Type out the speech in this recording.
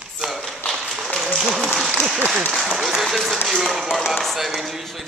So, those are just a few of the warm-ups that we usually